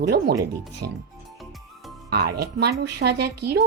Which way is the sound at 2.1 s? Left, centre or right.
Right.